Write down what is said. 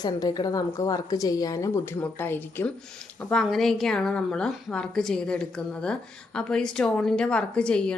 സെൻറ്ററിൽ കൂടെ നമുക്ക് വർക്ക് ചെയ്യാൻ ബുദ്ധിമുട്ടായിരിക്കും. അപ്പോൾ അങ്ങനെയൊക്കെയാണ് നമ്മൾ വർക്ക് ചെയ്തെടുക്കുന്നത്. അപ്പോൾ ഈ സ്റ്റോണിന്റെ വർക്ക്.